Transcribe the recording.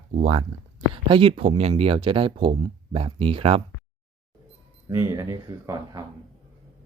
วัน ถ้ายืดผมอย่างเดียวจะได้ผมแบบนี้ครับ นี่อันนี้คือก่อนทำ